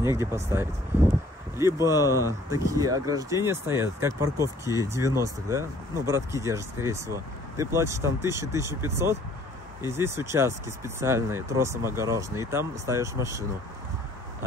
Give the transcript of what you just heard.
Негде поставить. Либо такие ограждения стоят, как парковки 90-х, да? Ну, братки держат, скорее всего. Ты платишь там 1000-1500, и здесь участки специальные, тросом огороженные, и там ставишь машину.